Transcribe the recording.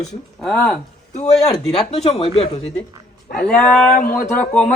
હા. તું એ અડધી રાતનો છો મોય બેઠો છે તે? અલ્યા, હું થોડો કોમ.